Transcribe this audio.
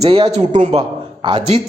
விஜயாச்சும் விட்டுரும்பா, Ajith.